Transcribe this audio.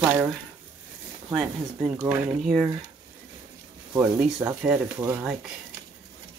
Spider plant has been growing in here for at least, I've had it for like